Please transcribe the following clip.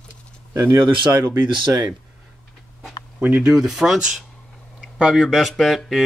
And the other side will be the same. When you do the fronts, probably your best bet